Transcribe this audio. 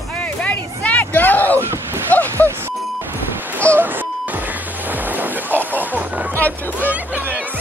All right, ready, set, go! Oh, oh, no, I'm too big for this.